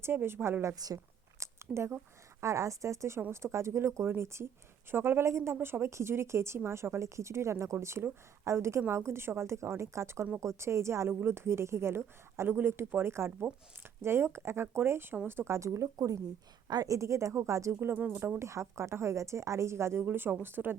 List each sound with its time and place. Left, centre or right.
0.0 s speech: right
0.8 s speech: right
1.4 s a sound: right
2.4 s a woman's voice: right
16.7 s speech: right
17.7 s speech: right
17.9 s speech: right
18.3 s a woman's voice: right
20.1 s speech: right